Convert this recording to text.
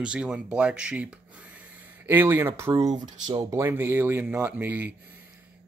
Zealand black sheep. Alien approved, so blame the alien, not me.